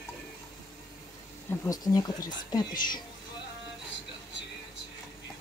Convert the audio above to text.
А просто некоторые спят еще.